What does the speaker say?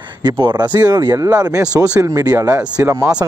இப்போது ரசிகர்கள் எல்லாருமே சோசியல் மீடியாவில் சில மாதம்.